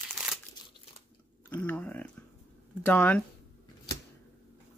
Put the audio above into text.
All right. Done.